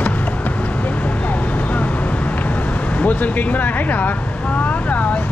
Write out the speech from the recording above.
Mua Sơn Kinh bữa nay hết rồi hả? Có rồi.